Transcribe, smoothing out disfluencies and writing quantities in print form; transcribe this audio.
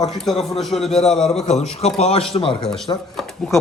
Akü tarafına şöyle beraber bakalım. Şu kapağı açtım arkadaşlar. Bu